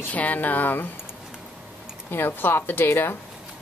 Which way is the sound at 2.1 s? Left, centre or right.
Left.